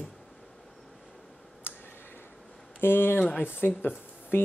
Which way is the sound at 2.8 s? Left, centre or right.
Left.